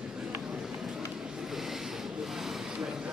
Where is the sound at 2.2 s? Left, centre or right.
Centre.